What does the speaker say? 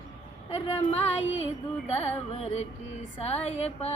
Ramai दुधावरची Sai.